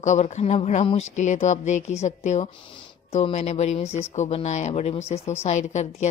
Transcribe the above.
Cover करना बड़ा मुश्किल है, तो आप देख ही सकते हो। तो मैंने बड़ी मिसेस को बनाया, बड़ी मिसेस को साइड कर दिया।